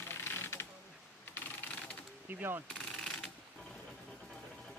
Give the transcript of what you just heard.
Keep going.